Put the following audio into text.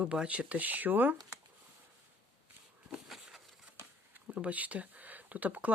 Ви бачите, що? Ви бачите, тут.